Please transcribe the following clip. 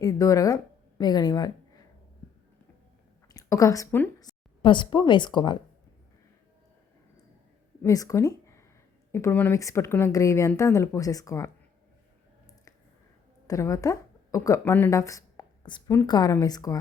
ఇది దోరగా వేగనివ్వాలి. ఒక హాఫ్ స్పూన్ పసుపు వేసుకోవాలి. వేసుకొని ఇప్పుడు మనం మిక్సీ పట్టుకున్న గ్రేవీ అంతా అందులో పోసేసుకోవాలి. తర్వాత ఒక 1.5 స్పూన్ కారం వేసుకోవాలి.